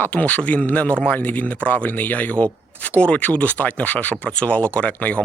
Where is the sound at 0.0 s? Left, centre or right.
Left.